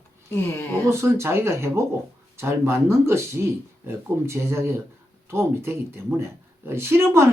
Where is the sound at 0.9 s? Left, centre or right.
Right.